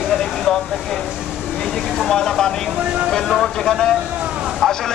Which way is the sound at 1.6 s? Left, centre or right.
Centre.